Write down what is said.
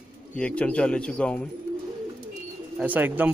ये एक चमचा ले चुका हूँ मैं। ऐसा एकदम।